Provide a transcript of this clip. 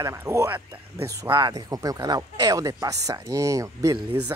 Marota, abençoada, que acompanha o canal Helder Passarinho, beleza?